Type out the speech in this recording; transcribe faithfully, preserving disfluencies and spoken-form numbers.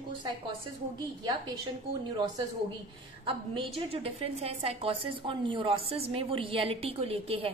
को साइकोसिस होगी या पेशेंट को न्यूरोसिस होगी। अब मेजर जो डिफरेंस है साइकोसिस और न्यूरोसिस में, वो रियलिटी को लेके है।